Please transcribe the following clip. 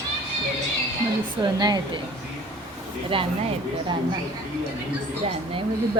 माझं सोना येते, राणा येते, राणा राणा आहे माझी.